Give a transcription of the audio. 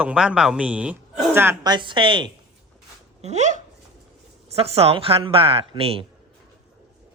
ส่งบ้านบ่าวหมี จัดไปเซ สัก 2,000 บาทนี่